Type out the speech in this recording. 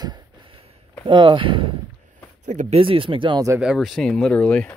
It's like the busiest McDonald's I've ever seen, literally.